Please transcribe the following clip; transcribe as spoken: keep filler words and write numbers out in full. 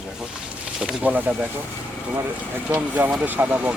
দেখো, এর গলাটা দেখো, তোমার একদম যে আমাদের সাদা বক।